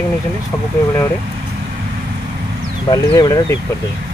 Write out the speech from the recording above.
ନେଇଛନ୍ତି, ସବୁକୁ ଏଇଭଳି ଭାବରେ ବାଲିରେ ଏଇଭଳି ଡିପ୍ କରିଦେବେ।